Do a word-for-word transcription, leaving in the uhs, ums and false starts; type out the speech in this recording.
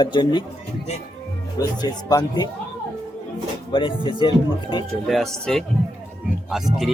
জন্য পুরো শেষ প্রান্তে, একবারে শেষের মুখে চলে আসছে আইসক্রিম।